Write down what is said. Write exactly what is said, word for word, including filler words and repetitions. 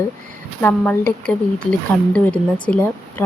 നമ്മളുടെയൊക്കെ വീട്ടിൽ കണ്ടുവരുന്ന ചില.